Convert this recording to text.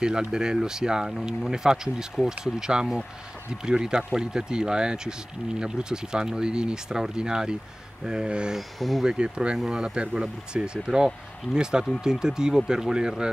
L'alberello sia, non ne faccio un discorso, diciamo, di priorità qualitativa, in Abruzzo si fanno dei vini straordinari con uve che provengono dalla pergola abruzzese, però il mio è stato un tentativo per voler